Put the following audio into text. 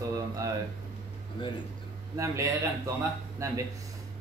Den er Nemlig rentene. Nemlig.